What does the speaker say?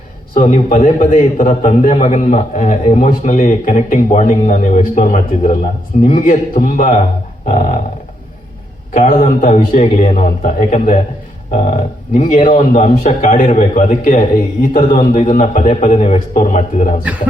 So ನೀವು ಪದೇ ಪದೇ ಈ ತರ ತಂದೆ ಮಗನ ಎಮೋಷನಲಿ ಕನೆಕ್ಟಿಂಗ್ ಬಾಂಡಿಂಗ್ನ ನೀವು ಎಕ್ಸ್ಪ್ಲೋರ್ ಮಾಡ್ತಿದ್ದೀರಲ್ಲ, ನಿಮಗೆ ತುಂಬಾ ಕಾಡದಂತ ವಿಷಯಗಳೇನು ಅಂತ? ಯಾಕಂದ್ರೆ ನಿಮ್ಗೆ ಏನೋ ಒಂದು ಅಂಶ ಕಾಡಿರ್ಬೇಕು, ಅದಕ್ಕೆ ಈ ತರದ ಒಂದು ಇದನ್ನ ಪದೇ ಪದೇ ನೀವು ಎಕ್ಸ್ಪ್ಲೋರ್ ಮಾಡ್ತಿದ್ದೀರಾ ಅನ್ಸುತ್ತೆ.